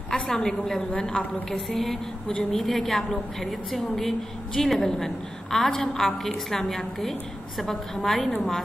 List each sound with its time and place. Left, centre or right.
0.1 s a woman's voice: centre
0.9 s a woman's voice: left
1.5 s a woman's voice: centre